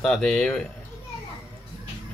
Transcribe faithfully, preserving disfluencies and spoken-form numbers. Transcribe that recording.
അതേ.